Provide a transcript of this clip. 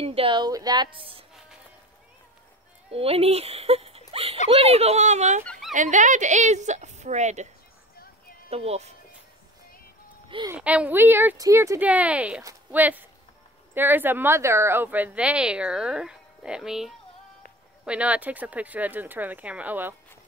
Window, that's Winnie. Winnie the llama. And that is Fred the wolf. And we are here today with, there is a mother over there. Let me, wait, no, that takes a picture. That doesn't turn the camera. Oh well.